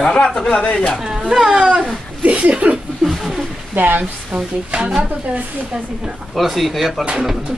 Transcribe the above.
Al rato que la de ella. No. Damn, she's gonna get Al rato te desquitas, hija. Ahora sí, hija, ya parte la.